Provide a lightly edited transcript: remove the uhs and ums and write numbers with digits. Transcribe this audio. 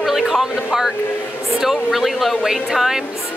Really calm in the park, still really low wait times.